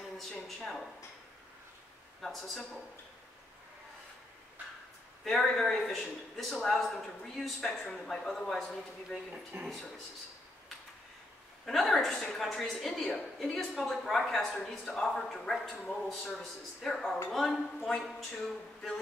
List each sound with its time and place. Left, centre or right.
0.2 s a sound: centre
2.2 s a woman's voice: centre
5.2 s a woman's voice: centre
9.5 s speech: right
11.6 s a woman's voice: centre
15.7 s a man's voice: left
16.3 s a woman's voice: centre